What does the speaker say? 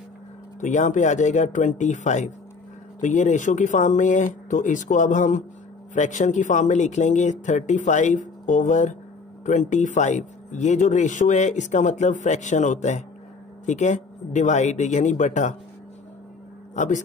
तो यहाँ पे आ जाएगा 25। तो ये रेशो की फॉर्म में है, तो इसको अब हम फ्रैक्शन की फॉर्म में लिख लेंगे 35 ओवर 25। ये जो रेशो है इसका मतलब फ्रैक्शन होता है, ठीक है, डिवाइड यानी बटा। अब इस